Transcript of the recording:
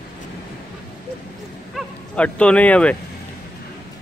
અટતો નહીં હવે.